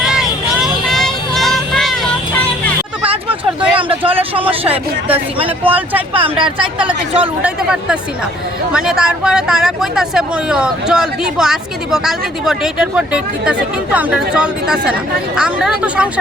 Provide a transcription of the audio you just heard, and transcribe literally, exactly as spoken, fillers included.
তো পাঁচ বছর ধরে আমরা জলের সমস্যায় ভুগতেছি, মানে কল চাইপা আমরা আর চারতলাতে জল উঠাইতে পারতাছি না। মানে তারপরে তারা কইতাছে জল দিব, আজকে দিব, কালকে দিব, ডেটের পর ডেট দিতেছে, কিন্তু আমরা জল দিতেছে না। আমরাও তো সংসার।